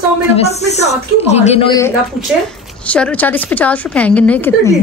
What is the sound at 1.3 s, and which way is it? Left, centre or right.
A woman's voice, left.